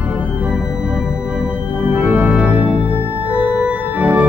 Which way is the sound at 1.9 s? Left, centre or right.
Right.